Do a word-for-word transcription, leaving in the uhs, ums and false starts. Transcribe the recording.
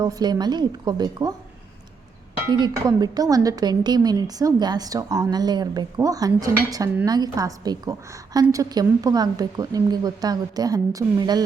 ಫ್ಲೇಮಲ್ಲಿ ಇಟ್ಕೋಬೇಕು. ಇದು ಇಟ್ಕೊಂಡ್ಬಿಟ್ಟು ಒಂದು twenty minutes gas stove ಆನಲ್ಲೇ ಇರಬೇಕು. ಹಂಚನ್ನು ಚೆನ್ನಾಗಿ ಕಾಸಬೇಕು. ಹಂಚು ಕೆಂಪಗಾಗಬೇಕು, ನಿಮಗೆ ಗೊತ್ತಾಗುತ್ತೆ. ಹಂಚು ಮಿಡಲ್.